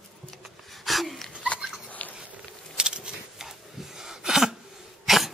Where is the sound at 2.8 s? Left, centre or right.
Right.